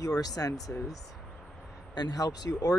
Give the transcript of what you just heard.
Your senses and helps you